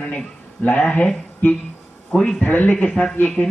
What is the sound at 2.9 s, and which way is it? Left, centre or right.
Speech, left.